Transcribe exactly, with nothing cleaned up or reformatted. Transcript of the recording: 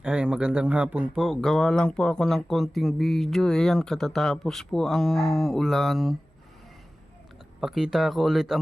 Ay, magandang hapon po. Gawa lang po ako ng konting video. Ayan, katatapos po ang ulan. At pakita ko ulit ang